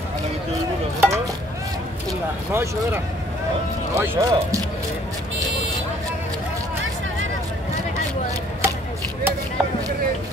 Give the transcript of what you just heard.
900 গ্রাম। 900।